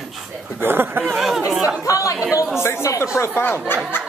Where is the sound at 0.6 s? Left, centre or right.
Right.